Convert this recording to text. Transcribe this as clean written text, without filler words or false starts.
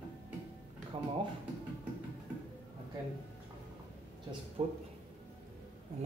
come off. I can just put.